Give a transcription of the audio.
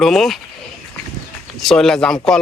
চলে যাম।